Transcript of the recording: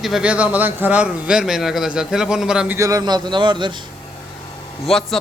Ve fiyat almadan karar vermeyin arkadaşlar. Telefon numaram videolarımın altında vardır. WhatsApp.